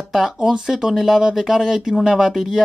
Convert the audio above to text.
Hasta 11 toneladas de carga y tiene una batería